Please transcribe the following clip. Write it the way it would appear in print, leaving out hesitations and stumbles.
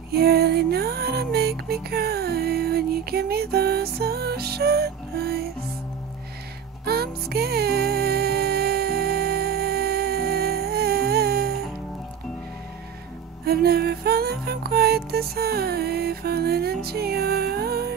You really know how to make me cry when you give me those ocean eyes. I'm scared. I've never fallen from quite this high, falling into your